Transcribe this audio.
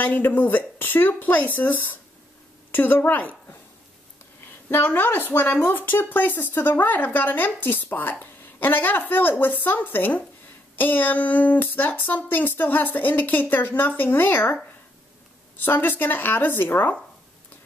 I need to move it 2 places to the right. Now notice when I move 2 places to the right, I've got an empty spot, and I got to fill it with something, and that something still has to indicate there's nothing there. So I'm just going to add a 0.